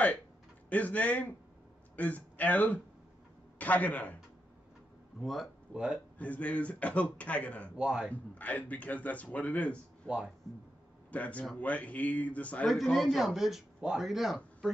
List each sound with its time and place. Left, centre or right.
0.7 s a man's voice: centre
5.2 s a man's voice: centre
5.7 s speech: centre
6.1 s a man's voice: centre
7.7 s a man's voice: centre
8.1 s a man's voice: centre
10.0 s a man's voice: centre
11.1 s a man's voice: centre
12.6 s a man's voice: centre